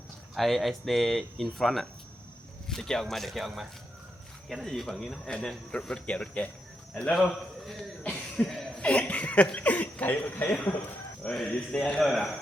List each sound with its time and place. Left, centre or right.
0.3 s speech: centre
5.3 s a man's voice: centre
7.3 s a man's voice: centre
8.1 s cough: centre
8.8 s speech: left
11.2 s a man's voice: centre